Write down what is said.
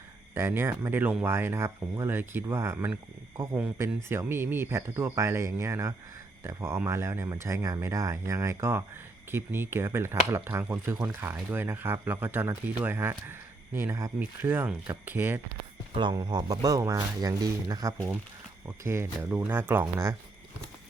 แต่เนี้ยไม่ได้ลงไว้นะครับ ผมก็เลยคิดว่ามันก็คงเป็น Xiaomi Mi Pad ทั่วๆไปอะไรอย่างเงี้ยเนาะแต่พอเอามาแล้วเนี่ยมันใช้งานไม่ได้ ยังไงก็คลิปนี้เก็บไว้เป็นหลักฐานสำหรับทางคนซื้อคนขายด้วยนะครับ แล้วก็เจ้าหน้าที่ด้วยฮะ นี่นะครับมีเครื่องกับเคสกล่องห่อ bubble มาอย่างดีนะครับผม โอเค เดี๋ยวดูหน้ากล่องนะ